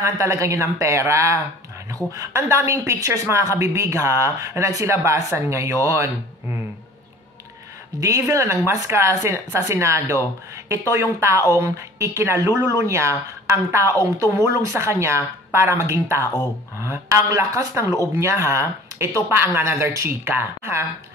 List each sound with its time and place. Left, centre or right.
0.0 s a woman's voice: right
8.0 s a woman's voice: right